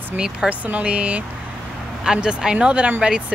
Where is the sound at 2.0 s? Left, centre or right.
Centre.